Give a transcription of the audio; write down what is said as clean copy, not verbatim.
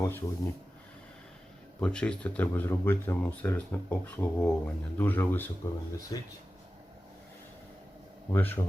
Сьогодні почистити або зробити йому сервісне обслуговування. Дуже високо він висить. Вище.